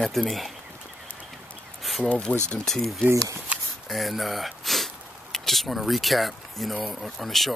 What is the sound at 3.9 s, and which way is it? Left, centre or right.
Speech, centre.